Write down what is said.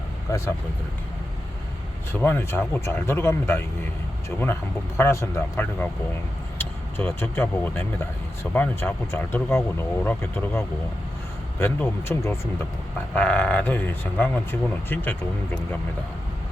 가스 한번 보여드릴게요. 서반이 자꾸 잘 들어갑니다. 이게 저번에 한번 팔았었는데 안 팔려갖고 제가 적자 보고 냅니다. 서반이 자꾸 잘 들어가고 노랗게 들어가고 밴도 엄청 좋습니다. 빳빳하게 생강은 치고는 진짜 좋은 종자입니다.